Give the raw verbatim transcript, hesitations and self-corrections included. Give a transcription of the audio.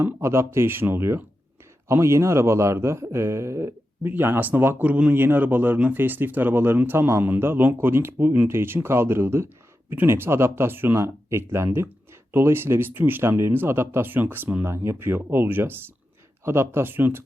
Adaptation oluyor. Ama yeni arabalarda e, yani aslında V A G grubunun yeni arabalarının, facelift arabalarının tamamında long coding bu ünite için kaldırıldı. Bütün hepsi adaptasyona eklendi. Dolayısıyla biz tüm işlemlerimizi adaptasyon kısmından yapıyor olacağız. Adaptasyon.